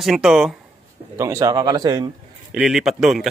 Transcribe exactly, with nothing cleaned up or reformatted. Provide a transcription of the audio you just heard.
Kasi to, itong isa kakalasin, ililipat doon.